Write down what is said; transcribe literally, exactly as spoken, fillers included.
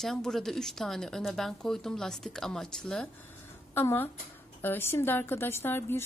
Burada üç tane öne ben koydum lastik amaçlı. Ama şimdi arkadaşlar bir